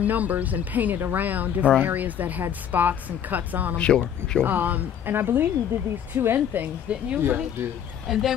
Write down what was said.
Numbers and painted around different areas that had spots and cuts on them. Sure, sure. And I believe you did these two end things, didn't you, honey? Yeah, I did. And then